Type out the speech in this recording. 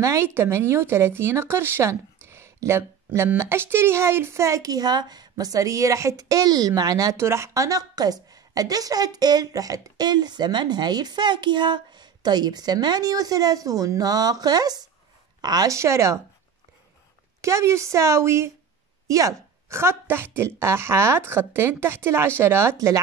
معي 38 قرشا. لما أشتري هاي الفاكهة مصارية رح تقل، معناته رح أنقص. قديش رح تقل؟ رح تقل ثمن هاي الفاكهة. طيب 38 ناقص 10 كم يساوي؟ يلا خط تحت الآحاد، خطين تحت العشرات.